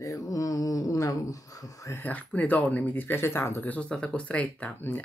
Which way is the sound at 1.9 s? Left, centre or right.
Centre.